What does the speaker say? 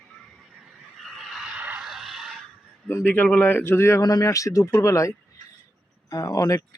একদম বিকালবেলায়, যদিও এখন আমি আসছি দুপুরবেলায়, অনেক।